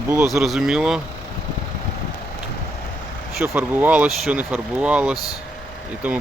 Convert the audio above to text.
Було зрозуміло, що фарбувалось, що не фарбувалось і тому.